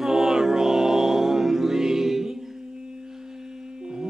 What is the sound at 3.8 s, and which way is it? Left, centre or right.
Humming, centre.